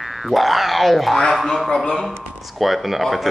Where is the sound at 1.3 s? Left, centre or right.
Centre.